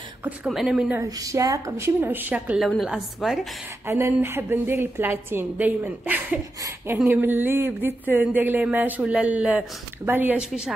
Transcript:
قلت لكم أنا من عشاق، ماشي من عشاق اللون الأصفر، أنا نحب ندير البلاتين دائما. يعني ملي بديت ندير les mèches ولا البالياج في.